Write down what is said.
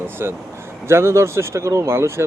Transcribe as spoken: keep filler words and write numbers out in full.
আছেন। জানিয়ে দেওয়ার চেষ্টা করবো মালয়েশিয়ার।